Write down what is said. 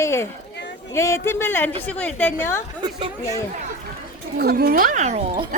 예, 팀별로 앉으시고 일단요. 예. 얼마나?